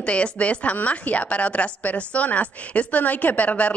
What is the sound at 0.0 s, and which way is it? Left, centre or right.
A woman's voice, left.